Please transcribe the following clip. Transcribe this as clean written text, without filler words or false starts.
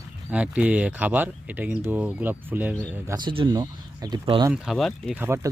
একটি খাবার। এটা কিন্তু গোলাপ ফুলের গাছের জন্য একটি প্রধান খাবার। এই খাবারটা।